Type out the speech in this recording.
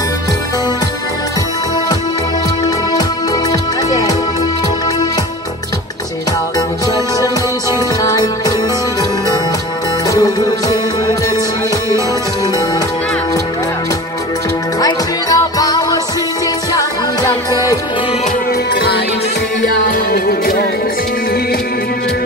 直到你转身离去那一刻起，逐渐的清醒，才知道把我世界强加给你，还需要勇气。